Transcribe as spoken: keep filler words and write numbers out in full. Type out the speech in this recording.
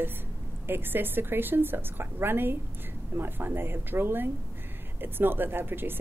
Excess secretion, so it's quite runny. They might find they have drooling. It's not that they're producing